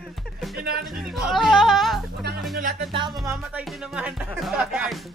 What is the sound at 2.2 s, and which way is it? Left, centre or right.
Music, right.